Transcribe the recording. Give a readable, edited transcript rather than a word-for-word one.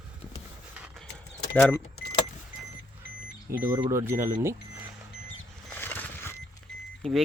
ఈ డోర్ కూడా ఒరిజినల్ ఉంది. ఈ.